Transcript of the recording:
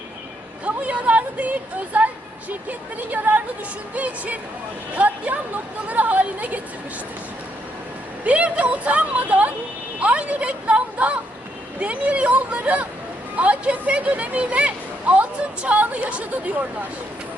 Kamu yararı değil, özel şirketlerin yararını düşündüğü için katliam noktaları haline getirmiştir. Bir de utanmadan aynı reklamda demir yolları AKP dönemiyle altın çağını yaşadı diyorlar.